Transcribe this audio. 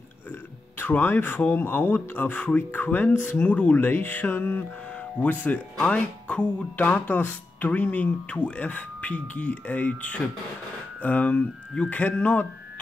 Try form out a frequency modulation with the IQ data streaming to FPGA chip. You cannot